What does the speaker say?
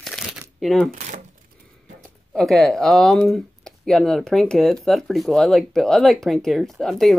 You know? Okay, we got another Prank Kids. That's pretty cool. I like Prank Kids. I'm thinking.